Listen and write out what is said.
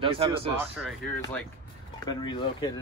Does have the box right here is like been relocated.